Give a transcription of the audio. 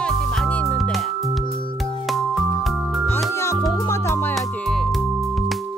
많이 있는데. 아니야, 고구마 담아야지.